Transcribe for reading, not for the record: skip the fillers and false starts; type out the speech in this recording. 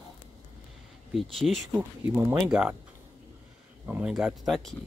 Petisco e mamãe gato. Mamãe gato tá aqui.